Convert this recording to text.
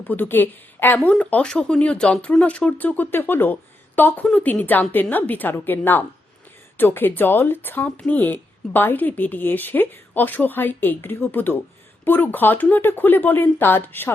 গৃহবধূকে এমন অসহনীয় যন্ত্রণা সহ্য করতে হলো, তখনও তিনি জানতেন না বিচারকের নাম। চোখে জল ছাপ নিয়ে বাইরে বেরিয়ে এসে অসহায় এই গৃহবধূ পুরো ঘটনাটা খুলে বলেন তার।